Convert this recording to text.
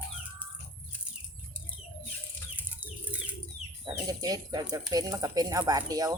แต่มันจะเจ็บก็จะเป็นมันก็เป็นเอาบาทเดียว